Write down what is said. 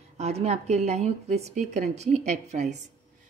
आज मैं आपके लिए लाई हूँ crispy crunchy egg fries.